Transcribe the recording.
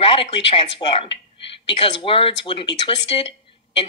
Radically transformed because words wouldn't be twisted,